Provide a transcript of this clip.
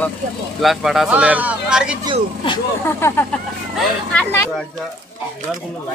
Glass ফাটা চলের। আর কিছু?